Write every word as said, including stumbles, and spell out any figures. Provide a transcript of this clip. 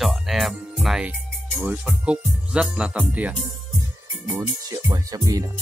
Chọn em này với phân khúc rất là tầm tiền, bốn triệu bảy trăm nghìn ạ.